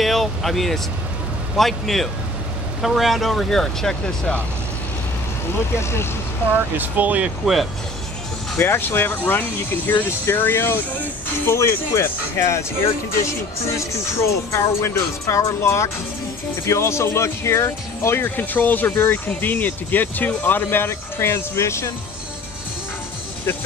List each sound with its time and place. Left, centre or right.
0.0 s vehicle: centre
1.6 s speech: centre
5.8 s speech: left
6.5 s speech: right
8.5 s speech: left
13.7 s speech: left
18.2 s speech: left